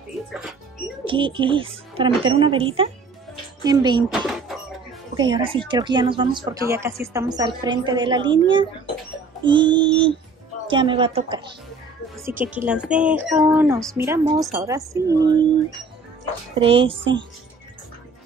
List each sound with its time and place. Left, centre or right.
0.3 s speech: centre
1.0 s speech: centre
5.1 s speech: centre
16.5 s speech: centre